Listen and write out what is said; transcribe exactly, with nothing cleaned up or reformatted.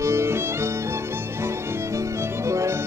(no speech)